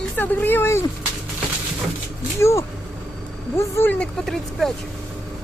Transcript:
50 гривень. Ю! Бузульник по 35.